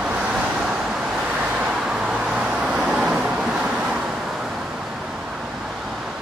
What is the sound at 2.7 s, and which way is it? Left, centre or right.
Vehicle, centre.